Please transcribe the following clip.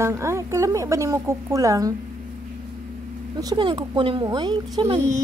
Ah, kalami ba nimo kuko lang? Unsa ka nang kuko nimo oy? Kasi man.